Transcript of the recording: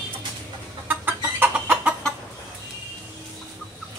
(no speech)